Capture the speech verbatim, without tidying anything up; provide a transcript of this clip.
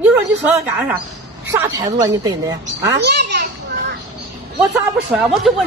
你说你说他干啥？啥态度啊？你对的啊？你也别说了。我咋不说呀？我就问。